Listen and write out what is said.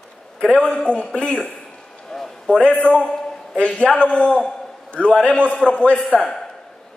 Creo en cumplir. Por eso el diálogo lo haremos propuesta.